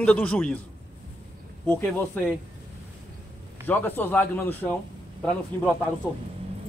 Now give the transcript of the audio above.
Do juízo. Porque você joga suas lágrimas no chão para no fim brotar um sorriso.